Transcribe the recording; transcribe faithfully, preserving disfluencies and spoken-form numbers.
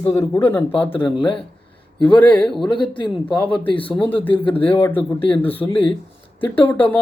கூட நான் பாத்திரம் இல்லை, இவரே உலகத்தின் பாவத்தை சுமந்து தீர்க்கிற தேவாட்டுக்குட்டி என்று சொல்லி திட்டவட்டமாக.